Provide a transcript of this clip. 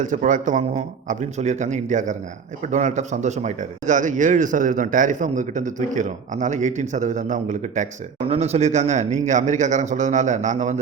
ப்ராடக்ட்டை வாங்குவோம் அப்படின்னு சொல்லியிருக்காங்க இந்தியாக்காரங்க. இப்போ டொனால்ட் ட்ரம்ப் சந்தோஷமாயிட்டாரு. அதுக்காக 7% டேரிஃபை உங்ககிட்ட இருந்து தூக்கிடுறோம், அதனால 18% தான் உங்களுக்கு டேக்ஸ். இன்னொன்று சொல்லியிருக்காங்க, நீங்கள் அமெரிக்காக்காரங்க சொல்கிறதுனால நாங்கள் வந்து